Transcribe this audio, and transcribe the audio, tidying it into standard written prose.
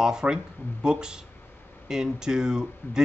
Offering books into